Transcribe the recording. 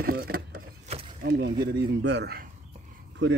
But I'm gonna get it even better. Put